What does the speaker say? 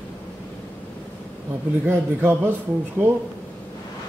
वहाँ पे लिखा है, दिखा बस उसको।